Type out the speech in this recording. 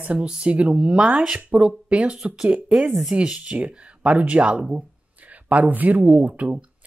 No signo mais propenso que existe para o diálogo, para ouvir o outro.